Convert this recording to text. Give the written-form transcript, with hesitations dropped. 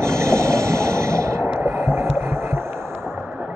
(no speech)